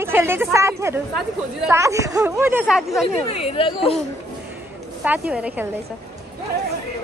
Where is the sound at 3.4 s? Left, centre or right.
Left.